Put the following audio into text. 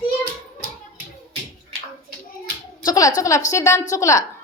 चुकला चुकला सिद्धांत चुकला.